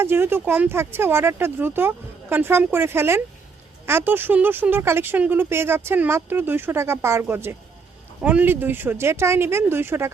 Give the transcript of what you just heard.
যেহেতু কম থাকছে, অর্ডারটা দ্রুত কনফার্ম করে ফেলেন। এত সুন্দর সুন্দর কালেকশনগুলো পেয়ে যাচ্ছেন মাত্র 200 টাকা পার গজে, অনলি 200। যেটাই নেবেন 200 টাকা।